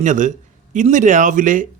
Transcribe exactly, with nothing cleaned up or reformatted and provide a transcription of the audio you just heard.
ഇന്ന് രാവിലെ.